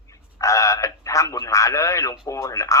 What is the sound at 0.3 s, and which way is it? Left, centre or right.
Radio, left.